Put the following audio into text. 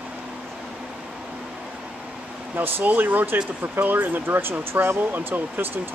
Now slowly rotate the propeller in the direction of travel until the piston